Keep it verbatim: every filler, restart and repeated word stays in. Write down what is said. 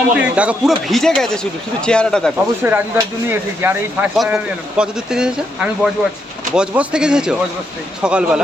দেখো পুরো ভিজে গেছে, শুধু শুধু চেহারাটা দেখো। অবশ্যই রাজুদার জন্যই এসেছি। আর এই ফার্স্ট টাইম এলাম। কত দূর থেকে এসেছো? আমি বজবজ। বজবজ থেকে এসেছো? বজবজ থেকে। সকালবেলা।